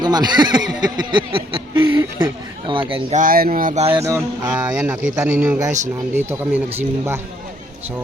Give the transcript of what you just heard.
Kuman. Kumakain-kain muna tayo doon. Yan, nakita ninyo guys, nandito kami nagsimba. So,